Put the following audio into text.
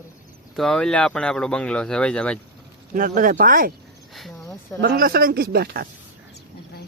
તો હવે આપણે આપણો બંગલો છે ભાઈ જા ભાઈ. ના બધા ભાઈ બંગલો સડે કિસ બેઠા છે.